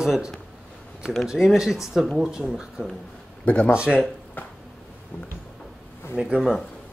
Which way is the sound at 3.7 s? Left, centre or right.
Centre.